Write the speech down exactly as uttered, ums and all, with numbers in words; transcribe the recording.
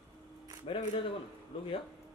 Madam इधर देखो ना, लोग यहाँ।